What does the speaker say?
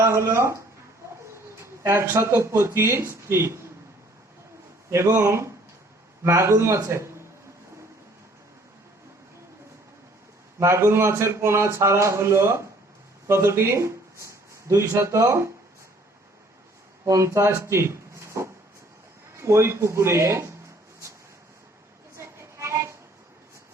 হলো 125টি এবং মাগুর মাছের পোনা ছাড়া হলো কতটি? 250টি। ওই পুকুরে।